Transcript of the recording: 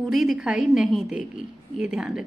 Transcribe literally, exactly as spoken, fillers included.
पूरी दिखाई नहीं देगी, ये ध्यान रखिए।